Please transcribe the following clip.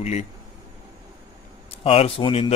Are shown in the